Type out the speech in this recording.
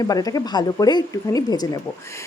বাটাটাকে ভালো করে একটুখানি ভেজে নেব।